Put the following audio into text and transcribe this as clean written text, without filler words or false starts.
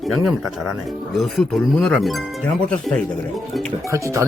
양념을 다 잘하네. 여수 돌문어랍니다. 대한포차 스타일이다 그래. 칼치 다.